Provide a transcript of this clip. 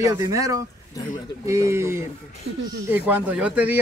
El dinero y cuando yo te di.